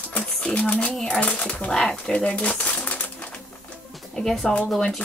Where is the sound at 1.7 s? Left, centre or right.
Centre.